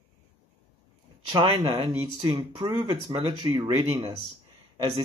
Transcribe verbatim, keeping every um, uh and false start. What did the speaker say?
China needs to improve its military readiness as